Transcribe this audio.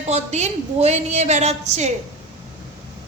পর দিন বয়ে নিয়ে বেড়াচ্ছে।